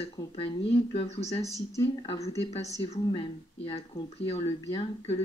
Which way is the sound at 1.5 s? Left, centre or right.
Centre.